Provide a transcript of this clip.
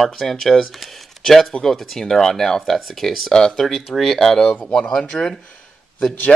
Mark Sanchez. Jets, we'll go with the team they're on now if that's the case. 33 out of 100. The Jets.